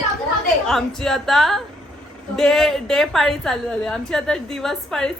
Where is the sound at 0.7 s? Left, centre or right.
Centre.